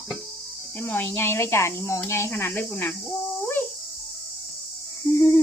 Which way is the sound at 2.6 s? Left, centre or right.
Left.